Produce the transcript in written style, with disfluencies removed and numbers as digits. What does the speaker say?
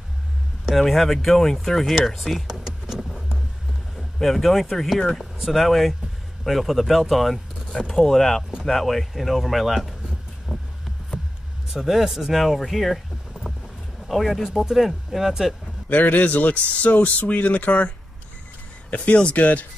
And then we have it going through here, see? We have it going through here, so that way when I go put the belt on, I pull it out that way and over my lap. So this is now over here. All we got to do is bolt it in, and that's it. There it is. It looks so sweet in the car. It feels good.